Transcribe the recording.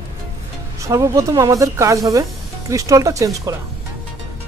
সর্বপ্রথম আমাদের কাজ হবে ক্রিস্টালটা চেঞ্জ করা।